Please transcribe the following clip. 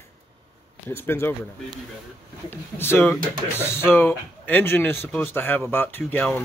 And it spins over now. Maybe better. So engine is supposed to have about 2 gallons.